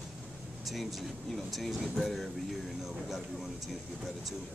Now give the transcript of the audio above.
Teams get better every year, and we got to be one of the teams to get better too.